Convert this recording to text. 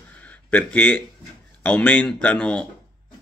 perché aumentano.